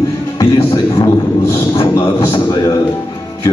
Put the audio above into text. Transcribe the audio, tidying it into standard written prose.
Bilirsek ruhumuz konar saraya.